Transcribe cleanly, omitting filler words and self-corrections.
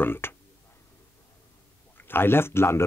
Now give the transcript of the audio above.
I left London.